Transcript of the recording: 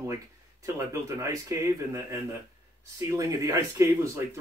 Like till I built an ice cave, and the ceiling of the ice cave was like